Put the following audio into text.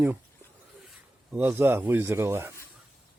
Лоза визріла.